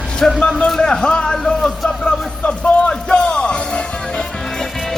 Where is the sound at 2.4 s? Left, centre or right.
Left.